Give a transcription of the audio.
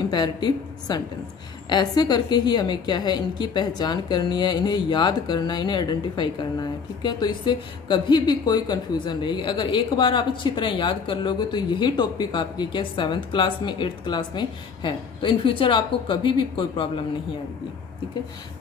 Imperative sentence. ऐसे करके ही हमें क्या है, इनकी पहचान करनी है, इन्हें याद करना है, इन्हें आइडेंटिफाई करना है, ठीक है। तो इससे कभी भी कोई कंफ्यूजन रहेगी। अगर एक बार आप अच्छी तरह याद कर लोगे तो यही टॉपिक आपकी क्या 7th class में, 8th class में है, तो इन फ्यूचर आपको कभी भी कोई प्रॉब्लम नहीं आएगी, ठीक है।